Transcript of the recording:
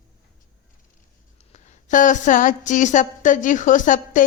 സഹസ്രാച്ചി സപ്തജിഹ്വ.